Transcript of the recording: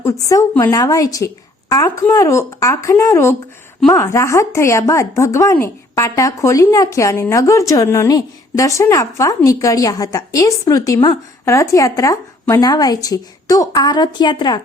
ઉત્સવ મનાવાય છે. આંખના રોગમાં રાહત થયા બાદ ભગવાને પાટા ખોલી નાખ્યા અને નગરજનોને દર્શન આપવા નીકળ્યા હતા. એ સ્મૃતિમાં રથયાત્રા મનાવાય છે. તો આ રથયાત્રા.